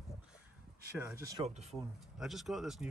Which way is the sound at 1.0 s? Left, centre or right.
Centre.